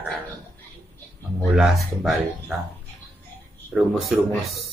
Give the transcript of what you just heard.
Mengulas kembali tentang rumus-rumus.